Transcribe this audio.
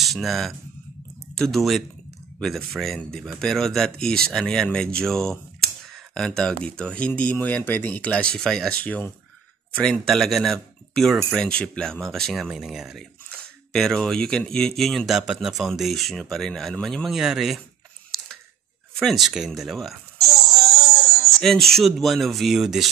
Na to do it with a friend, di ba? Pero that is, ano yan, medyo, anong tawag dito, hindi mo yan pwedeng i-classify as yung friend talaga na pure friendship lamang kasi nga may nangyari. Pero yun yung dapat na foundation nyo pa rin na ano man yung mangyari, friends kayong dalawa. And should one of you